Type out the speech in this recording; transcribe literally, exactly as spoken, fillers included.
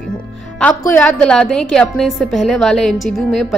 हूँ। आपको याद दिला दें कि अपने इससे पहले वाले इंटरव्यू में।